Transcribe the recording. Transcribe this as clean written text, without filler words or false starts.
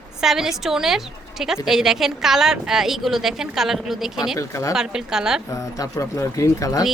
7 স্টোনের, ঠিক আছে। এই দেখেন কালার, এইগুলো দেখেন, কালারগুলো দেখে নিন। Purple colour, তারপর আপনার গ্রিন কালার।